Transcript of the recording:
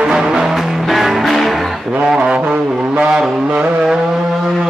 Want a whole lot of love.